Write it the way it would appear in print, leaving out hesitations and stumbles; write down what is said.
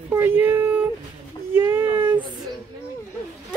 For you. Yes.